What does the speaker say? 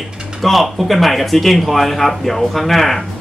ก็พบกันใหม่กับซีเก้งทอยนะครับ เดี๋ยวข้างหน้า